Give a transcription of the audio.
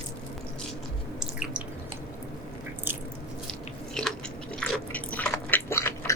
(no speech)